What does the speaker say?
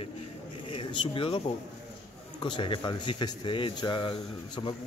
E subito dopo cos'è che fa? Si festeggia? Insomma,